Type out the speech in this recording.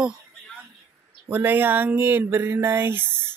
Walay hangin, very nice.